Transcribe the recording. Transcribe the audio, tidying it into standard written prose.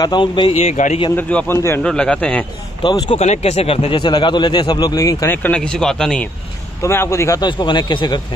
बताता हूँ कि भाई ये गाड़ी के अंदर जो अपन जो एंड्रॉइड लगाते हैं तो अब उसको कनेक्ट कैसे करते हैं। जैसे लगा तो लेते हैं सब लोग, लेकिन कनेक्ट करना किसी को आता नहीं है। तो मैं आपको दिखाता हूँ इसको कनेक्ट कैसे करते हैं।